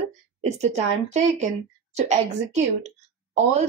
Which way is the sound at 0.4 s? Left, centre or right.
Right.